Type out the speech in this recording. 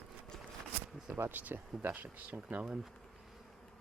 Zobaczcie, daszek ściągnąłem.